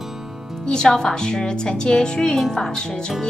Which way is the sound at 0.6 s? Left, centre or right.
Centre.